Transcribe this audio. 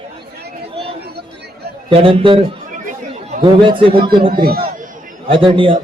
त्यानंतर गोव्याचे मुख्यमंत्री आदरणीय.